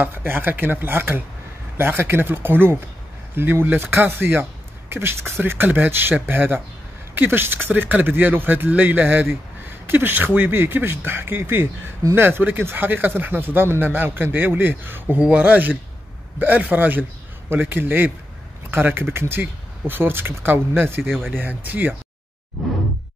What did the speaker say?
الإعاقة كاينه في العقل، الإعاقة كاينه في القلوب اللي ولات قاسية. كيفاش تكسري قلب هذا الشاب هذا؟ كيفاش تكسري قلب ديالو في هذه الليلة هذه؟ كيفاش تخوي به؟ كيفاش تضحكي فيه الناس؟ ولكن حقيقة حنا تضامنا معاه وكندعيو ليه، وهو راجل بألف راجل، ولكن العيب بقى راكبك انت وصورتك بقاو الناس يدعيو عليها انتيا.